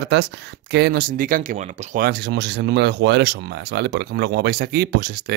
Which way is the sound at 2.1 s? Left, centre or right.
Right.